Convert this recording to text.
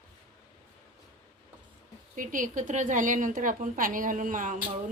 पीठ एकत्र झाल्यानंतर आपण पाणी घालून मळून.